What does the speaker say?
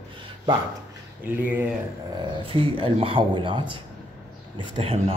بعد اللي في المحولات اللي افتهمنا.